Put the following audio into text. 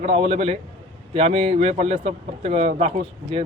Available आहे. ते आम्ही वेळ पडल्यास तर प्रत्येक दाखवू म्हणजे.